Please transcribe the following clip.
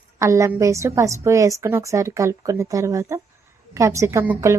అల్లం పేస్ట్, పసుపు వేసుకుని ఒకసారి కలుపుకున్న తర్వాత క్యాప్సికమ్ ముక్కలు.